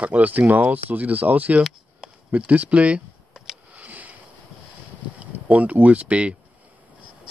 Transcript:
Packen wir das Ding mal aus. So sieht es aus hier mit Display und USB.